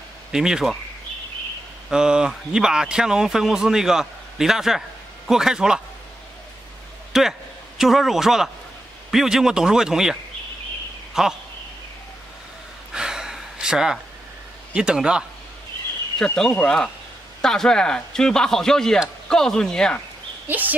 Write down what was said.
李秘书，你把天龙分公司那个李大帅给我开除了。对，就说是我说的，不用经过董事会同意。好，婶儿，你等着，这等会儿啊，大帅就会把好消息告诉你。你。